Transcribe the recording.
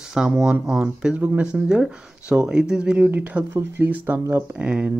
Someone on Facebook Messenger. So if this video did helpful, please thumbs up and